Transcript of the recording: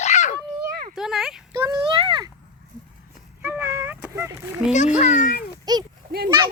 ตัวไหน ตัวเมีย นี่ อีก